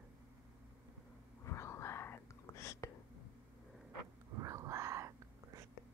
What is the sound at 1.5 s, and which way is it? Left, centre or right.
Whispering, left.